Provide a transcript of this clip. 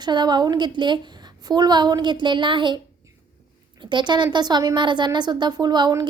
अक्षदा वाहून घेतले, फूल वाहून घेतलेलं आहे. त्याच्यानंतर स्वामी महाराजांनासुद्धा फूल वाहून.